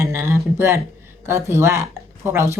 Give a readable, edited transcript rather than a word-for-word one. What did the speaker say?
นะเพื่อนๆก็ถือว่าพวกเรา